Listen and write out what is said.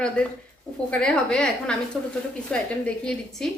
আপনাদের উপকারে হবে। এখন আমি ছোট ছোট কিছু আইটেম দেখিয়ে দিচ্ছি।